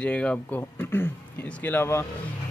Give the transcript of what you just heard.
जाएगा आपको। इसके अलावा।